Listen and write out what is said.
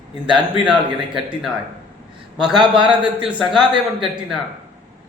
இந்த அன்பினால் என்னை கட்டினாய். மகாபாரதத்தில் சகாதேவன் கட்டினான்.